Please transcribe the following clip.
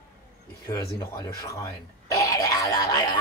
Ich höre sie noch alle schreien.